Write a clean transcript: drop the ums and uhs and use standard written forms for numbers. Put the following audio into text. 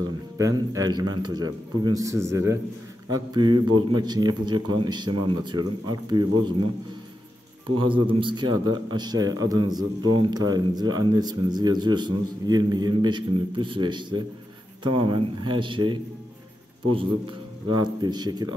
Ben Ercüment Hoca. Bugün sizlere ak büyüyü bozmak için yapılacak olan işlemi anlatıyorum. Ak büyü bozumu, bu hazırladığımız kağıda aşağıya adınızı, doğum tarihinizi ve anne isminizi yazıyorsunuz. 20-25 günlük bir süreçte tamamen her şey bozulup rahat bir şekil.